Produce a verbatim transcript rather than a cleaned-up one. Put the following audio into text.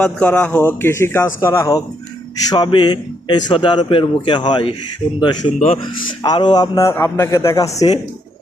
করা হোক, কৃষিকাজ করা হোক, সবই এই সৌদি আরবের বুকে হয়। সুন্দর সুন্দর। আরও আপনার আপনাকে দেখাচ্ছি।